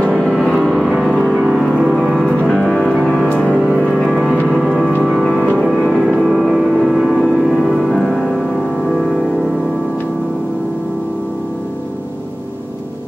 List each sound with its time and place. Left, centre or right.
0.6 s music: centre
1.3 s music: centre
2.4 s music: centre
3.9 s music: centre
5.9 s music: centre
6.2 s music: centre
7.5 s music: centre